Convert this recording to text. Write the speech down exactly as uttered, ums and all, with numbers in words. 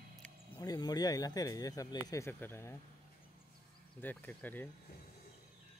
मुड़ी मुड़िया हिलाते रहिए, सब लोग ऐसे ऐसे कर रहे हैं, देख के करिए।